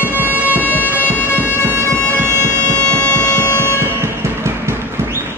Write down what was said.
(no speech)